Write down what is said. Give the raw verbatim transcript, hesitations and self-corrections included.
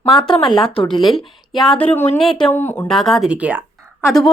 മാത്രമല്ല തൊഴിലിൽ യാതൊരു മുന്നേറ്റവും ഉണ്ടാകാതിരിക്കുക. അതുപോലെ.